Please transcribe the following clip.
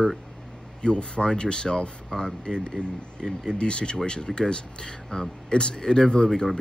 You'll find yourself in these situations, because it's inevitably going to